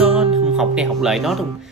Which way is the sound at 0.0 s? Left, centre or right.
Centre.